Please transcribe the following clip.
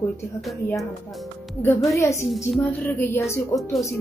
Goyti akka kiyyaa kana fa'a. Gabaree asiin jimaa firra gayyaasee qottoo asiin.